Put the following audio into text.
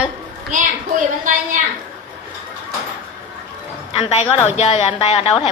Nghe, khui về bên đây nha. Anh Tây có đồ chơi rồi, anh Tây ở đâu thèm.